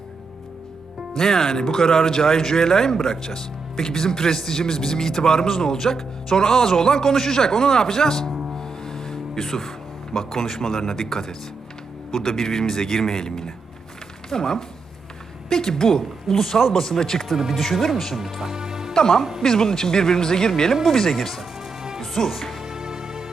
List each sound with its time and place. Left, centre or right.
1.1 s speech: centre
8.5 s music: centre
12.2 s speech: centre
16.3 s speech: centre
17.3 s speech: centre
17.6 s speech: centre
17.9 s speech: centre
18.3 s music: right
18.9 s speech: centre
21.8 s music: right
22.0 s music: centre
22.6 s music: right